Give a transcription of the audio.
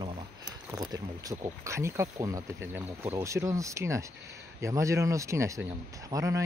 のまま残ってる。もうちょっとこうカニ格好になっててね、もうこれお城の好きな、山城の好きな人にはもうたまらない。